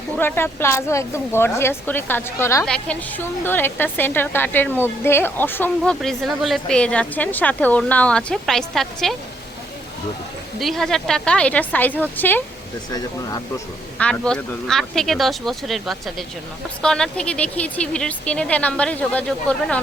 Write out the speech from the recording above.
পুরাটা প্লাজো একদম গর্জিয়াস করে কাজ করা। দেখেন সুন্দর একটা সেন্টার কাটের মধ্যে অসম্ভব রিজনেবলে পেয়ে যাচ্ছেন, সাথে ওড়নাও আছে। প্রাইস থাকছে 2000 টাকা। এটার সাইজ হচ্ছে সাইজ আপনার 8 বছর। 8 থেকে 10 বছরের বাচ্চাদের জন্য। কর্নার থেকে দেখিয়েছি, ভিডিওর স্ক্রিনে দেওয়া নাম্বারে যোগাযোগ করবেন।